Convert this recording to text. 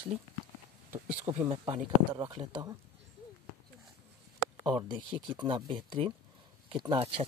तो इसको भी मैं पानी के अंदर रख लेता हूँ। और देखिए कितना बेहतरीन, कितना अच्छा।